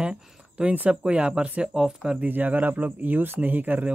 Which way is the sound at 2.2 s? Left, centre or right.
Right.